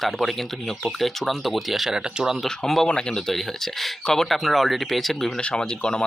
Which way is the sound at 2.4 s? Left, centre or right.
Centre.